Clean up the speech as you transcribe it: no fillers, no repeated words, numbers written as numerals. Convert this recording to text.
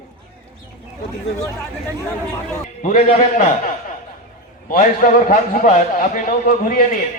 দূরে যাবেন না। মহেশনগর খান সুপার, আপনি নৌকো ঘুরিয়ে নিন।